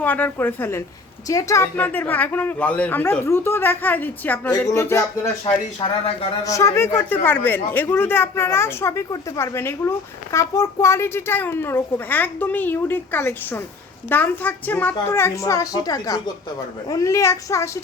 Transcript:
Order করে ফেলেন, যেটা আপনাদের এখন আমরা দ্রুত দেখায় দিচ্ছি আপনাদেরকে। এগুলোতে আপনারা শাড়ি, সারারা, গারারা সবই করতে পারবেন। এগুলোতে আপনারা সবই করতে পারবেন। এগুলো কাপড় কোয়ালিটিটাই অন্যরকম, একদমই ইউনিক কালেকশন। দাম থাকছে মাত্র 180 টাকা, করতে পারবেন। অনলি 180।